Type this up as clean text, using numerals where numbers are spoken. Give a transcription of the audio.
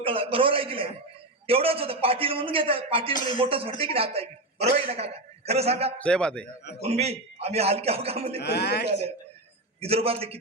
बरोबर आहे की नाही? एवढंच होतं. पाटील म्हणून घेत आहे, पाटील म्हणजे मोठंच वाटते की नाही आता? बरोबर आहे ना काका? खरं सांगा. सही बात आहे. कुणबी आम्ही हलक्या का म्हणजे विदर्भातले.